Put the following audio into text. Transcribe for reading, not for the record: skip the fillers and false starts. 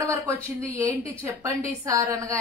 వరకు వచ్చింది ఏంటి చెప్పండి సార్ అనగా.